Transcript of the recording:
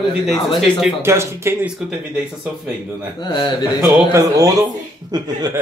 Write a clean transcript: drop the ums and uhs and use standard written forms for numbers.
Evidências, que eu acho que quem não escuta Evidências sofrendo, né? É, Evidências. Ou não.